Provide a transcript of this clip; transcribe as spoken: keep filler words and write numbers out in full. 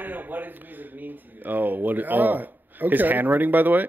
What does music mean to you? Oh, what? Oh, Ah, okay. His handwriting, by the way.